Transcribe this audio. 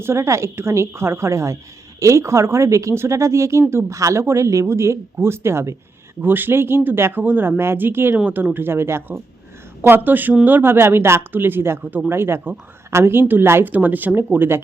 সোডাটা একটুখানি খড়খড়ে হয়। এই খড়খড়ে বেকিং সোডাটা দিয়ে কিন্তু ভালো করে লেবু দিয়ে ঘষতে হবে। ঘষলেই কিন্তু দেখো বন্ধুরা ম্যাজিকের মতন উঠে যাবে। দেখো কত সুন্দরভাবে আমি দাগ তুলেছি, দেখো তোমরাই দেখো, আমি কিন্তু লাইভ তোমাদের সামনে করে দেখ।